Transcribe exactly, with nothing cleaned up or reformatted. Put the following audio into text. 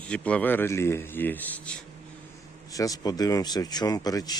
Теплове реле есть. Сейчас подивимося, в чому причина.